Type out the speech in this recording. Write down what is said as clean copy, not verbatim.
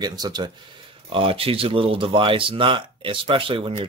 Getting such a cheesy little device, not especially when you're